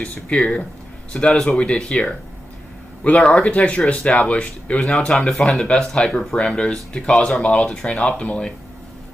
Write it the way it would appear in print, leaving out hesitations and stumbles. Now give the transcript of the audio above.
Superior, so that is what we did here. With our architecture established, it was now time to find the best hyperparameters to cause our model to train optimally.